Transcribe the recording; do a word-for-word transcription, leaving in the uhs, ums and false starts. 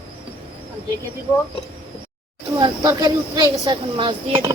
ঢেকে দিব। তোমার তরকারি উতরে গেছে, এখন মাছ দিয়ে দিব।